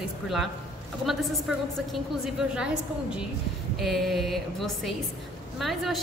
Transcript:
Por lá. Algumas dessas perguntas aqui, inclusive, eu já respondi vocês, mas eu achei